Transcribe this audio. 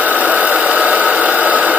(no speech)